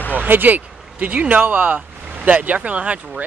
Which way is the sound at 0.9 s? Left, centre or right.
Right.